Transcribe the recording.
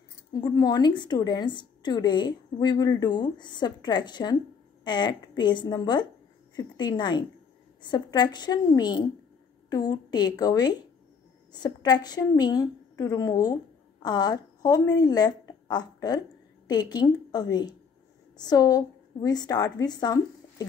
Good morning students. Today we will do subtraction at page number 59. Subtraction mean to take away. Subtraction mean to remove or how many left after taking away. So we start with some